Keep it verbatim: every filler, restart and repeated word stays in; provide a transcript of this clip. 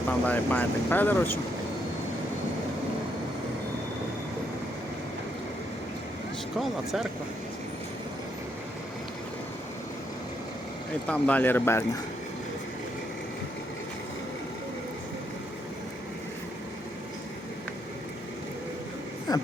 Там далі пам'ятник Федоровичу. Школа, церква. І там далі реберня.